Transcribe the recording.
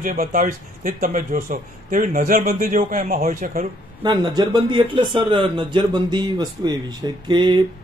જે બતાવીશ તે જ તમે જોશો, તેવી નજરબંધી જેવું કંઈ એમાં હોય છે ખરું? ના, નજરબંધી એટલે સર, નજરબંધી વસ્તુ એવી છે કે